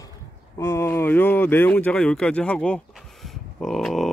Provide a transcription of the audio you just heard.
요 내용은 제가 여기까지 하고.